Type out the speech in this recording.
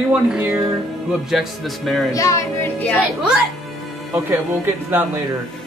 Anyone here who objects to this marriage? Yeah, I heard. Yeah. What? Okay, we'll get to that later.